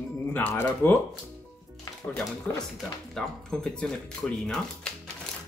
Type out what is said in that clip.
Un arabo. Guardiamo di cosa si tratta. Confezione piccolina.